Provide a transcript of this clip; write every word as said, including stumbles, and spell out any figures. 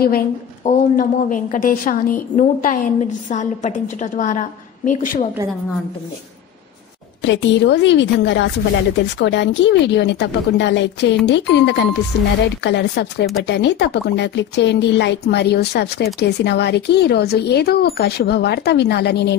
వెం ఓం నమో వెంకటేశ అని నూట ఎనిమిది సార్లు పఠించడం ద్వారా మీకు శుభప్రదంగా ఉంటుంది. ప్రతిరోజు ఈ విధంగా రాశి ఫలాలు తెలుసుకోవడానికి వీడియోని తప్పకుండా లైక్ చేయండి. క్రింద కనిపిస్తున్న red colour subscribe button ని తప్పకుండా క్లిక్ చేయండి. లైక్ మరియు సబ్స్క్రైబ్ చేసిన వారికి ఈ రోజు ఏదో ఒక శుభవార్త వినాలని నేను.